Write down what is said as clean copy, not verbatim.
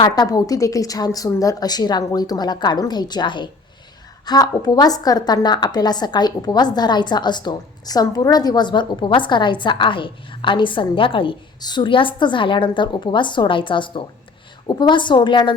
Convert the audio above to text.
ताटाभोवती देखील छान सुंदर अशी रांगोळी तुम्हाला काढून घ्यायची आहे. हा उपवास करताना आपल्याला सकाळी उपवास धरायचा असतो, संपूर्ण दिवसभर उपवास करायचा आहे आणि संध्याकाळी सूर्यास्त झाल्यानंतर उपवास सोडायचा असतो. उपवास सोडल्यानंतर.